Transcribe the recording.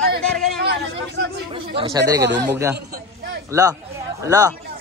Ang isa diri kadumog na. Ala. Ala.